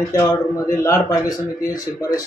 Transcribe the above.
त्या ऑर्डरमध्ये लाड पागे समिती शिफारस.